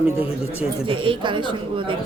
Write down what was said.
আমি দেখিয়ে দিচ্ছি, এই যে দেখেন। যে এই কালেকশনগুলো।